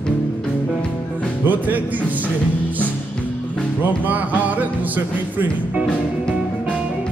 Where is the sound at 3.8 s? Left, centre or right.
Right.